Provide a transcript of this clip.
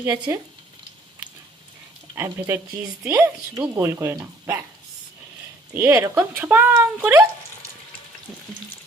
ঠিক আছে, আর ভেতর চিজ দিয়ে শুধু গোল করে নাও, ব্যাস। দিয়ে এরকম ছপাং করে।